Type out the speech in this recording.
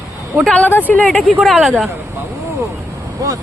ওটা আলাদা ছিল, এটা কি করে আলাদা?